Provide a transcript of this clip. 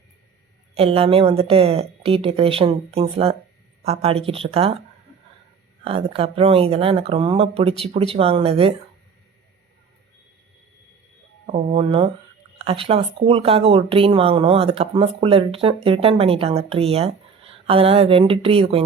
எல்லாமே வந்துட்டு tea decoration திங்ஸ்லாம் பாப்பா அடுக்கிட்டு இருக்கா. அதுக்கப்புறம் இதெல்லாம் எனக்கு ரொம்ப பிடிச்சி பிடிச்சி வாங்கினது ஒவ்வொன்றும். ஆக்சுவலாக ஸ்கூலுக்காக ஒரு ட்ரீன்னு வாங்கினோம். அதுக்கப்புறமா ஸ்கூலில் ரிட்டர்ன் பண்ணிட்டாங்க ட்ரீயை. அதனால் ரெண்டு ட்ரீ இருக்கும்.